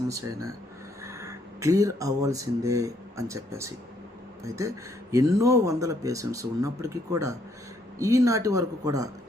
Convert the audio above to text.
సమస్య అయినా క్లియర్ అవ్వాల్సిందే అని చెప్పేసి. అయితే ఎన్నో వందల పేషెంట్స్ ఉన్నప్పటికీ కూడా ఈనాటి వరకు కూడా.